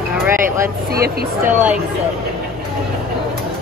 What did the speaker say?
All right, let's see if he still likes it.